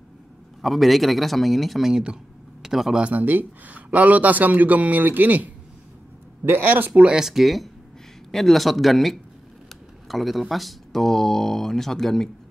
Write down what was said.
Apa bedanya kira-kira sama yang ini sama yang itu? Kita bakal bahas nanti. Lalu Tascam juga memiliki nih DR10SG. Ini adalah shotgun mic. Kalau kita lepas, tuh ini shotgun mic.